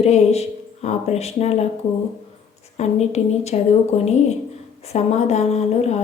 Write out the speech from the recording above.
సురేష్ ఆ ప్రశ్నలకు అన్నిటినీ చదువుకొని సమాధానాలు.